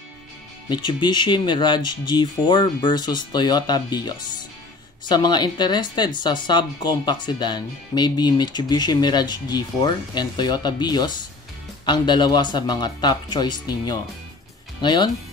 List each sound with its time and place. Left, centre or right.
0.7 s speech: centre